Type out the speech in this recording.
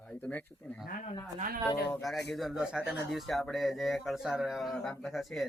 એ તો મેં ને. તો કાકા કીધું એમ જો સાતમના દિવસે આપણે જે કળસાર રામકથા છે.